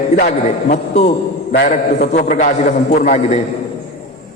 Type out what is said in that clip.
ಇದಾಗಿದೆ. ಮತ್ತು ಡೈರೆಕ್ಟ್ ತತ್ವಪ್ರಕಾಶಿಕ ಸಂಪೂರ್ಣ ಆಗಿದೆ.